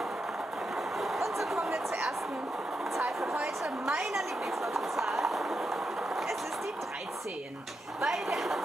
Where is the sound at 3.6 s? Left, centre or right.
Centre.